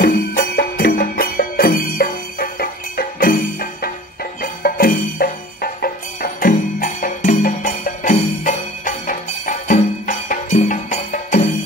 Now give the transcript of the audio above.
(no speech)